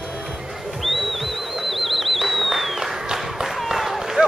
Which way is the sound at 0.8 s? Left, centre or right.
Centre.